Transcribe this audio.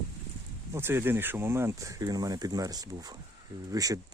Ну, це єдиний що момент, він у мене підмерз був. Вище.